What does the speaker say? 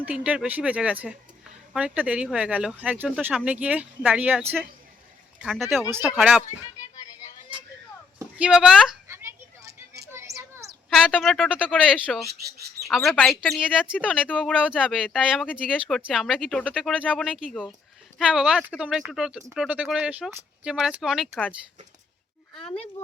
3টের বেশি বেজে গেছে, অনেকটা দেরি হয়ে গেল। একজন তো সামনে গিয়ে দাঁড়িয়ে আছে, ঠান্ডাতে অবস্থা খারাপ। কি বাবা? হ্যাঁ, তোমরা টোটোতে করে এসো, আমরা বাইকটা নিয়ে যাচ্ছি তো, নেতুবাবুরাও যাবে, তাই আমাকে জিজ্ঞেস করছে আমরা কি টোটোতে করে যাবো নাকি গো। হ্যাঁ বাবা, আজকে তোমরা একটু টোটোতে করে এসো, যে আমার আজকে অনেক কাজ। আমি।